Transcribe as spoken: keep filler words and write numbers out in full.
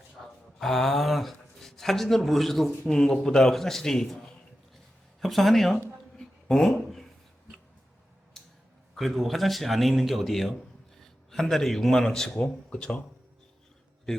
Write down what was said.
아, 사진으로 보여주는 것보다 화장실이 협소하네요. 어? 그래도 화장실 안에 있는 게 어디예요? 한 달에 육만 원 치고, 그쵸?